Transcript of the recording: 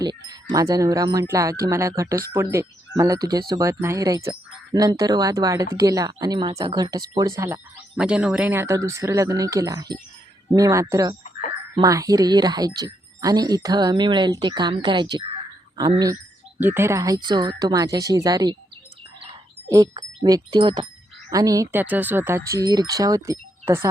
माझा नवरा म्हटला की मला घटस्फोट दे, मला तुझ्यासोबत नाही राहायचं. नंतर वाद वाढत गेला आणि माझा घटस्फोट झाला. माझ्या नवऱ्याने आता दुसरं लग्न केलं आहे. मी मात्र माहेरी राहायचे आणि इथं मी मिळेल ते काम करायचे. आम्ही जिथे राहायचो तो माझ्या शेजारी एक व्यक्ती होता आणि त्याचं स्वतःची रिक्षा होती. तसा.